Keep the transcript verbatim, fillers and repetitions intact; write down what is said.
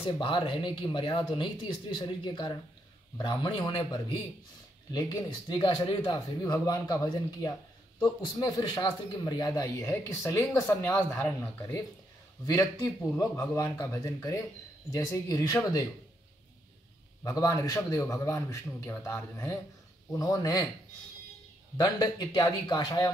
से बाहर रहने की मर्यादा तो नहीं थी स्त्री शरीर के कारण, ब्राह्मणी होने पर भी, लेकिन स्त्री का शरीर था, फिर भी भगवान का भजन किया। तो उसमें फिर शास्त्र की मर्यादा ये है कि सलिंग संन्यास धारण न करे, विरक्ति पूर्वक भगवान का भजन करे। जैसे कि ऋषभदेव, भगवान ऋषभदेव भगवान विष्णु के अवतार जो हैं, उन्होंने दंड इत्यादि काषाय।